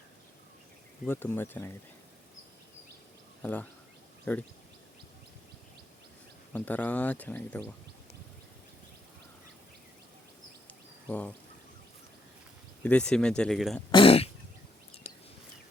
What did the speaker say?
ಹೂವು ತುಂಬ ಚೆನ್ನಾಗಿದೆ ಅಲ್ಲ? ನೋಡಿ, ಒಂಥರ ಚೆನ್ನಾಗಿದೆ ಹೂವು. ವಾವ್, ಇದೇ ಸೀಮೆ ಜಲ್ಲಿ ಗಿಡ.